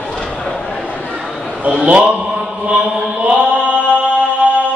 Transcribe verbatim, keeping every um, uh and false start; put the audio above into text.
الله أكبر الله.